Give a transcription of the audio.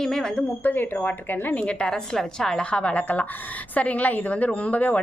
வந்து 30 litre water கேனில் நீங்கள் டெரஸில் வச்சு அழகாக வளர்க்கலாம். சரிங்களா? இது வந்து ரொம்பவே.